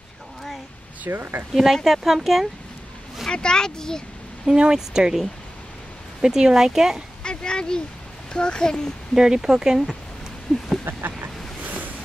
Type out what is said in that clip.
Sure. Sure. Do you like that pumpkin? Daddy. You know it's dirty. But do you like it? Dirty pumpkin. Dirty pumpkin.